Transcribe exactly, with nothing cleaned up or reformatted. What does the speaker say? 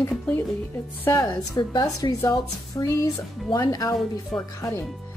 Completely. It says, for best results, freeze one hour before cutting.